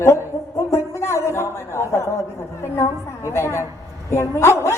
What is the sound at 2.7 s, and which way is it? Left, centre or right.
A woman's voice, left.